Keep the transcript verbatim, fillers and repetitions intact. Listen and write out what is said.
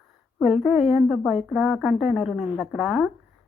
వెళ్తే ఏందబ్బా ఇక్కడ కంటైనర్ ఉన్నింది అక్కడ.